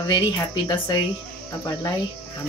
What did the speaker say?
Very happy Dashain तपाईँहरूलाई।